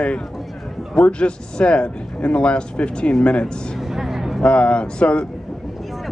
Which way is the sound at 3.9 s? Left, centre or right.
Centre.